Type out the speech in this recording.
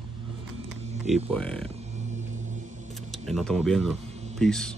Y pues, ahí nos estamos viendo. Peace.